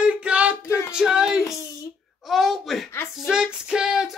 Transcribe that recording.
We got the chase. Oh, 6 cans.